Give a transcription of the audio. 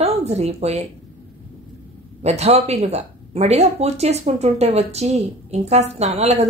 జరిగిపోయాయి. వెధవపీలుగా మడిగా పూజ చేసుకుంటుంటే వచ్చి ఇంకా స్నానాల గది.